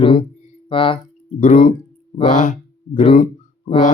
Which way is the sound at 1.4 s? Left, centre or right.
Left.